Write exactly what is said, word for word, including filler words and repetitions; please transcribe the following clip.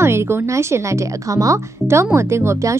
တွေကိုနှိုင်းယှဉ်လိုက်တဲ့အခါမှာ ဒေါ့မွန်အသင်းကိုပြောင်း